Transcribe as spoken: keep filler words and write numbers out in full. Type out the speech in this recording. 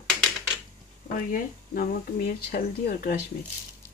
और ये नमक, मिर्च, हल्दी और क्रश मिर्च।